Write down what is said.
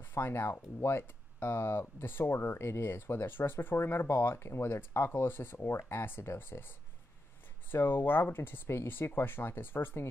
find out what disorder it is, whether it's respiratory, metabolic, and whether it's alkalosis or acidosis. So what I would anticipate, you see a question like this, first thing you